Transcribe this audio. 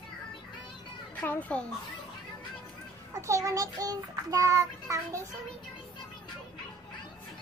Prime Face. Okay, well, next is the foundation.